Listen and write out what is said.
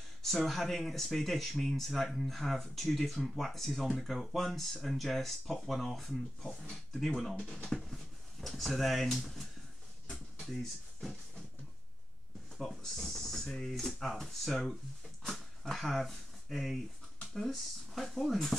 So having a spare dish means that I can have two different waxes on the go at once and just pop one off and pop the new one on. So then these boxes up. So I have a, oh, this is quite boring.